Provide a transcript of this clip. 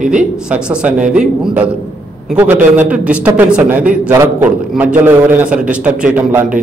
ఇది సక్సెస్ అనేది ఉండదు. ఇంకొకటి ఏంటంటే డిస్టర్బెన్స్ అనేది జరగకూడదు. మధ్యలో ఎవరైనా సరే డిస్టర్బ్ చేయటం లాంటివి.